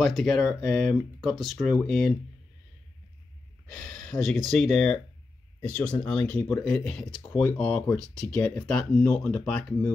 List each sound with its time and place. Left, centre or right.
0.0 s speech: centre
3.7 s speech: centre